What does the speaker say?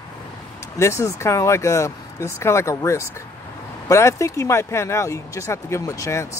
This is kind of like a risk. But I think he might pan out. You just have to give him a chance.